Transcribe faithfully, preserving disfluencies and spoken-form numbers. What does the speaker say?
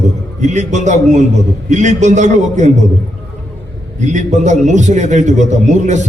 ಇಲ್ಲಿಗೆ ಬಂದಾಗ ಹ್ಞೂ ಅನ್ಬೋದು, ಇಲ್ಲಿಗೆ ಬಂದಾಗಲೂ ಓಕೆ ಅನ್ಬೋದು. ಇಲ್ಲಿಗೆ ಬಂದಾಗ ಮೂರು ಸಲ ಎದ್ದೇಳ್ತೀವಿ ಗೊತ್ತಾ? ಮೂರನೇ.